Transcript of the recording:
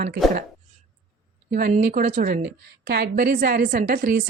మనకి ఇక్కడ. ఇవన్నీ కూడా చూడండి, క్యాడ్బరీ శారీస్ అంటే 3.